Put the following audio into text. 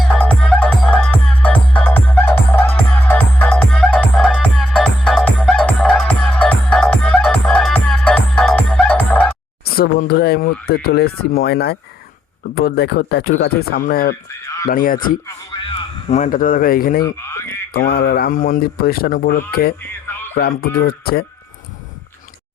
So বন্ধুরা, এই মুহূর্তে চলে এসেছি ময়নায়। তো দেখো, স্ট্যাচুর কাছে সামনে দাঁড়িয়ে আছি। ময়না স্ট্যাচু দেখো, এইখানেই তোমার রাম মন্দির প্রতিষ্ঠান উপলক্ষে রাম পুজো হচ্ছে।